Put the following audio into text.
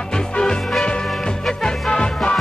Ist du's nicht, ist es vorbei.